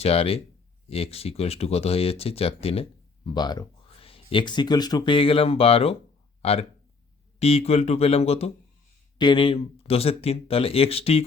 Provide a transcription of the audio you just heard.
4-এ x equals to কত হয়ে যাচ্ছে? 4 3-এ 12। X equals to পেয়ে গেলাম 12, আর T equal to পেলাম কত? 10-এ 10-এর 3। তাহলে এক্স টি।